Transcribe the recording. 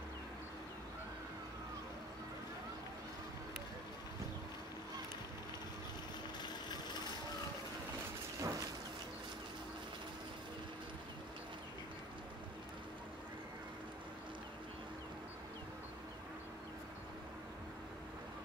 (no speech)